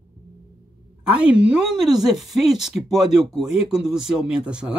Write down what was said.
Há inúmeros efeitos que podem ocorrer quando você aumenta salário.